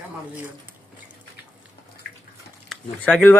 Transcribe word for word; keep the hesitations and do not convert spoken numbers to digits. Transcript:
Shakil.